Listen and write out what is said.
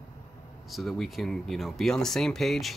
so that we can, you know, be on the same page.